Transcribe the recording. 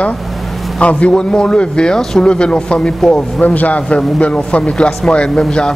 Anviwònman w leve an, si w leve lan yon fanmi pòv menm jan avè m oubyen lan yon fanmi klas mwayèn menm jan.